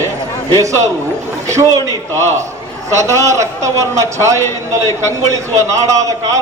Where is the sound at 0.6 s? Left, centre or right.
Right.